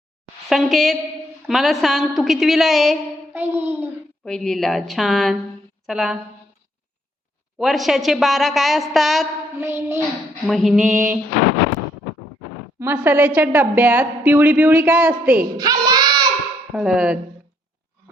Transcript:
संकेत, मला सांग, तू कितवीला आहे? पहिलीला. पहिलीला. छान. चला, वर्षाचे 12 काय असतात? महिने. महिने. मसाल्याच्या डब्यात पिवळी पिवळी काय असते? हळद.